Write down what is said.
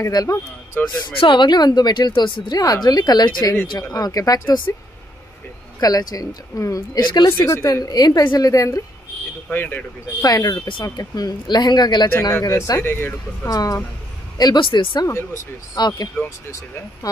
ಆಗಿದೆ ಅಲ್ವಾ? ಸೊ ಅವಾಗಲೇ ಒಂದು ಮೆಟೀರಿಯಲ್ ತೋರಿಸಿದ್ರಿ, ಅದರಲ್ಲಿ colour change. Okay, back ತೋರಿಸಿ. Colour change. ಎಷ್ಟು ಕಲರ್ ಸಿಗುತ್ತೆ? ಏನು ಪ್ರೈಸಲ್ಲಿದೆ ಅಂದರೆ? ಇದು 500 rupees. 500 rupees. Okay. ಲೆಹಂಗಾಗೆಲ್ಲ ಚೆನ್ನಾಗಿರುತ್ತೆ. ಸೀರೆಗೆ ಎರಡು. Elbow sleeves? Elbow sleeves. Okay. Long sleeves ಇದೆ.